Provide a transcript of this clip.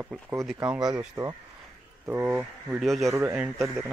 आपको दिखाऊंगा दोस्तों, तो वीडियो ज़रूर एंड तक देखना।